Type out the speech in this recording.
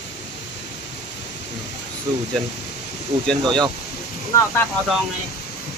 4、5间，5间左右。那大包装呢？